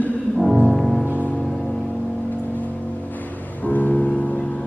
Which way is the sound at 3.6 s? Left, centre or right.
Left.